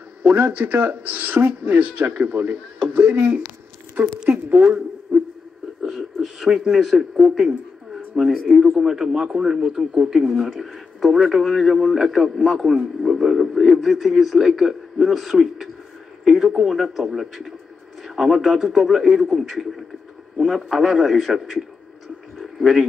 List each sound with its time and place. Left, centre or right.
0.3 s speech: right
2.0 s a woman's voice: right
2.3 s speech: right
4.3 s a woman's voice: right
5.1 s a sound: right
5.8 s a sound: centre
8.7 s a man's voice: centre
12.7 s a man's voice: centre
22.4 s a sound: centre